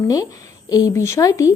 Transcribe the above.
এই বিষয়টি।